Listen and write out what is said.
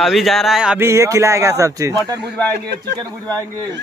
अभी जा रहा है, अभी ये खिलाएगा सब चीज। Mutton भुजवाएंगे, chicken भुजवाएंगे।